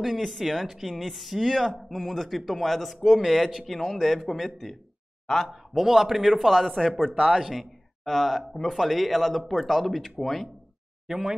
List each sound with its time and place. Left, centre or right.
0.0 s speech: centre
3.2 s speech: centre
5.2 s speech: centre
5.8 s speech: centre
11.1 s speech: centre